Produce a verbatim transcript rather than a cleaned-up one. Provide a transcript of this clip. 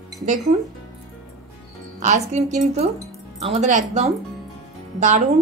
দেখুন, আইসক্রিম কিন্তু আমাদের একদম দারুণ।